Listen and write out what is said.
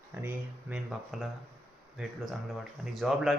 आणि मेन बाप्पाला भेटलो, चांगलं वाटलं. आणि जॉब लागली.